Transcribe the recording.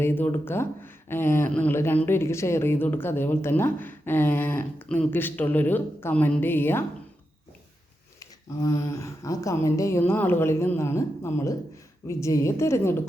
ചെയ്ത് കൊടുക്കുക. നിങ്ങൾ രണ്ടുപേർക്ക് ഷെയർ ചെയ്ത് കൊടുക്കുക. അതേപോലെ തന്നെ നിങ്ങൾക്ക് ഇഷ്ടമുള്ളൊരു കമൻറ്റ് ചെയ്യുക. ആ കമൻറ്റ് ചെയ്യുന്ന ആളുകളിൽ നിന്നാണ് നമ്മൾ വിജയിയെ തിരഞ്ഞെടുക്കുന്നത്.